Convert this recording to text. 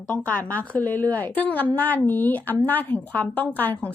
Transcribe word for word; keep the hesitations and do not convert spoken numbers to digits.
ต้องการมากขึ้นเรื่อยๆ ซึ่งอำนาจนี้อำนาจแห่งความต้องการของ